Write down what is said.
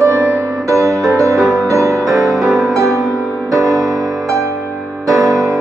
(no speech)